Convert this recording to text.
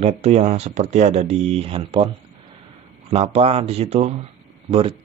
Itu yang seperti ada di handphone. Kenapa di situ?